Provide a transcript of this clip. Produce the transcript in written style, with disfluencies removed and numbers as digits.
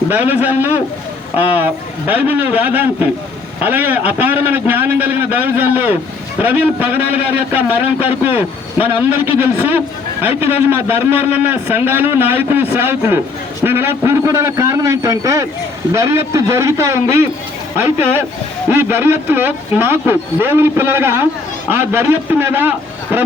దైవజనులు, బైబిల్ వేదాంతి, అలాగే అపారమైన జ్ఞానం కలిగిన దైవజనులు ప్రవీణ్ పగడాల గారి యొక్క మరణం కొరకు మన అందరికీ తెలుసు. అయితే ఈరోజు మా ధర్మవరంలో ఉన్న సంఘాలు, నాయకులు, సేవకులు మేము ఇలా కూడుకోవడానికి కారణం ఏంటంటే దర్యాప్తు జరుగుతూ ఉంది. అయితే ఈ దర్యాప్తులో మాకు దేవుని పిల్లలుగా ఆ దర్యాప్తు మీద.